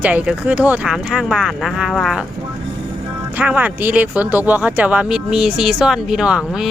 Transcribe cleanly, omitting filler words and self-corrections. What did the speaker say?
ใจก็คือโทรถามทางบ้านนะคะ ว่า ทางบ้านตีเล็กฝนตกบ่ เขาเจ้าว่ามิดมีซีซ่อนพี่น้องแม